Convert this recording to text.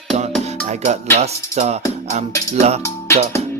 I got lost, I'm locked up.